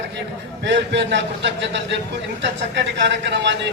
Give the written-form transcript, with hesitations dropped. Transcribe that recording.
పేరు పేరున కృతజ్ఞతలు తెలుపు. ఇంత చక్కటి కార్యక్రమాన్ని.